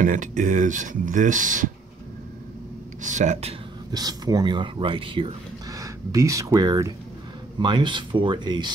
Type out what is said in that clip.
It is this set, this formula right here. B squared minus 4ac.